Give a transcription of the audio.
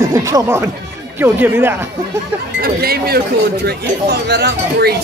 Come on, go give me that. I gave you a cool drink. You fucked that up 3